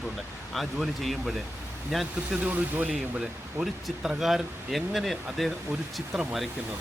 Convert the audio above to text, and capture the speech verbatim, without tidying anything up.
ആ ജോലി ചെയ്യുമ്പോൾ, ഞാൻ കൃത്യതയോട് ജോലി ചെയ്യുമ്പോൾ, ഒരു ചിത്രകാരൻ എങ്ങനെ അദ്ദേഹം ഒരു ചിത്രം വരയ്ക്കുന്നത്.